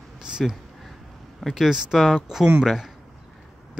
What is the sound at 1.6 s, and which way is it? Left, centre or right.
Speech, centre.